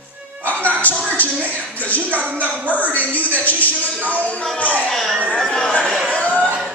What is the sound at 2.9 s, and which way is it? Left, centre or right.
A woman's voice, left.